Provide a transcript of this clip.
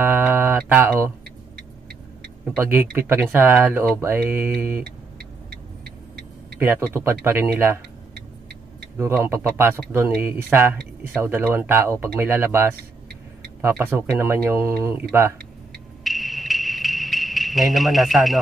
Tao, yung paghihigpit pa rin sa loob ay pinatutupad pa rin nila. Siguro ang pagpapasok doon ay isa o dalawang tao. Pag may lalabas, papasukin naman yung iba. Ngayon naman nasa ano.